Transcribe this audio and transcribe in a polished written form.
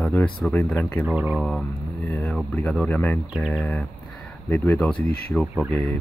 Dovessero prendere anche loro obbligatoriamente le due dosi di sciroppo che